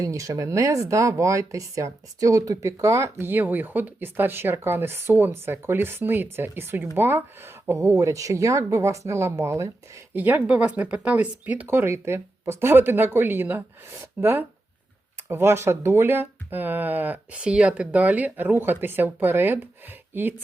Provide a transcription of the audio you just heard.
Сильнішими. Не здавайтеся. З цього тупика є выход, і старші аркани Сонце, колісниця і судьба говорять, що як би вас не ламали, і як би вас не питались підкорити, поставити на коліна, да? Ваша доля сіяти далі, рухатися вперед, і